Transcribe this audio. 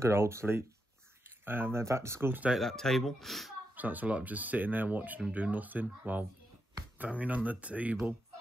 Good old sleep. They're back to school today at that table. So that's a lot of just sitting there watching them do nothing while banging on the table.